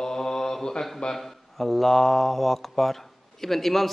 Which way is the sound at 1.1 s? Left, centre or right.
Centre.